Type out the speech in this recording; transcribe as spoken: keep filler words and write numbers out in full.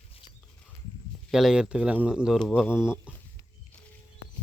இலை எடுத்துக்கலாம்னு இந்த ஒரு போகமாக.